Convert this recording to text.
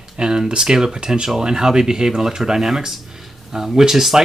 and the scalar potential and how they behave in electrodynamics, which is